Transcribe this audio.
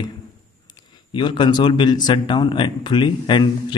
Your console will shut down fully and